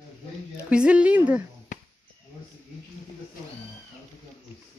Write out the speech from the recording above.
Coisa linda.